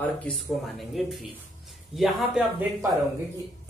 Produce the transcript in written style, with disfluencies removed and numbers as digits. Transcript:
और किसको मानेंगे v। यहां पे आप देख पा रहे होंगे कि